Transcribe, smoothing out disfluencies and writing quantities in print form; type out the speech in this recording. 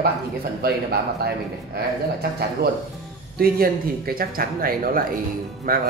Các bạn nhìn cái phần vây nó bám vào tay mình này, đấy, rất là chắc chắn luôn. Tuy nhiên thì cái chắc chắn này nó lại mang.